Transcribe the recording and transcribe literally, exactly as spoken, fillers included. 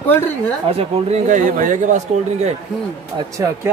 Cold drink है। अच्छा, cold drink है। ये भैया के pass cold drink है। अच्छा, क्या?